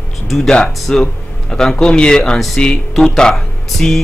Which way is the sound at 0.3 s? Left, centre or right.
Centre.